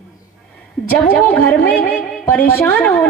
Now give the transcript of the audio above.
जब वो घर में परेशान होने।